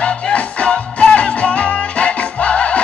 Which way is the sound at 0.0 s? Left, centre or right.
Left.